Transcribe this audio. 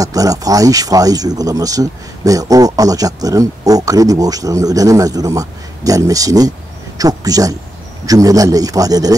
Alacaklara fahiş faiz uygulaması ve o alacakların, o kredi borçlarının ödenemez duruma gelmesini çok güzel cümlelerle ifade ederek.